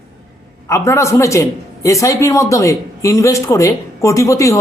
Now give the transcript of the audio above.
আপনারা শুনেছেন এসআইপির মাধ্যমে ইনভেস্ট করে কোটিপতি।